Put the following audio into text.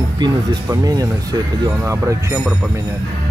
Пины здесь поменены, все это дело надо brake chamber поменять.